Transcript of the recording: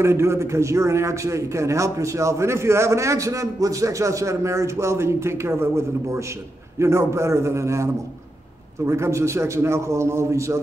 To do it because you're an accident, you can't help yourself. And if you have an accident with sex outside of marriage, well, then you take care of it with an abortion. You're no better than an animal. So when it comes to sex and alcohol and all these other